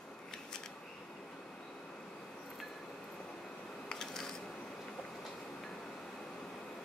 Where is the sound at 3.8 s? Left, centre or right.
Centre.